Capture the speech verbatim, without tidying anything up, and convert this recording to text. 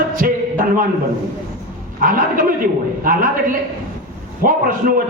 છે ધનવાન બનવું. હાલાત ગમે તેવું હોય, હાલાત એટલે હો પ્રશ્નો.